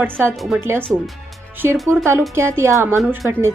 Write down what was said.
पडसाद उमटले असून शिरपूर तालुक्यात या अमानुष घटनेचे.